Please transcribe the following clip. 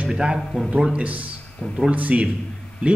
بتاعك control S، control save. ليه؟